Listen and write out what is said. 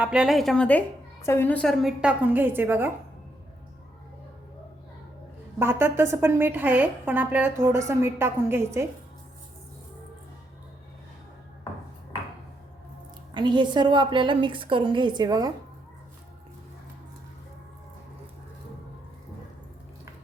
आपल्याला ह्याच्यामध्ये चवीनुसार मीठ टाकून घ्यायचे बघा. भातात तसं पण मीठ आहे, पण आपल्याला थोडंसं मीठ टाकून घ्यायचे. आणि हे सर्व आपल्याला मिक्स करून घ्यायचे बघा.